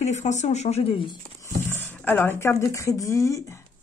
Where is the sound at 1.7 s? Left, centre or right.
Left.